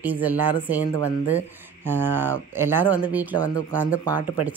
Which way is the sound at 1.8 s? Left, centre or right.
Centre.